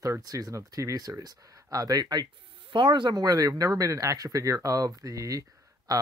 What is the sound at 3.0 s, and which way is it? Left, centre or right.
Speech, right.